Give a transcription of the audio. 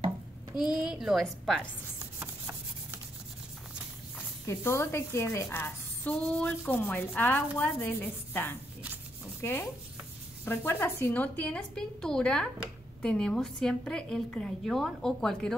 Y lo esparces. Que todo te quede azul como el agua del estanque, ¿ok? Recuerda, si no tienes pintura, tenemos siempre el crayón o cualquier